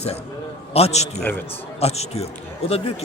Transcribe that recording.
Aç diyor. Evet. Aç diyor. O da diyor ki.